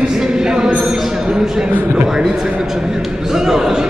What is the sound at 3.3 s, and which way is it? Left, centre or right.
Speech, centre.